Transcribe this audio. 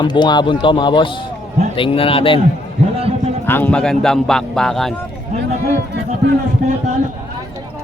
Bongabon to, mga boss. Tingnan natin ang magandang bakbakan. Ay naku, nakapilas po talo.